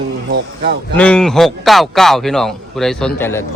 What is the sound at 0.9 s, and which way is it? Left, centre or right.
A man's voice, centre.